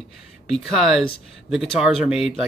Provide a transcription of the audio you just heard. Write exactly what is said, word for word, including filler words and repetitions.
because the guitars are made, like